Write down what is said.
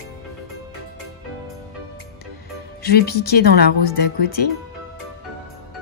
Je vais piquer dans la rose d'à côté.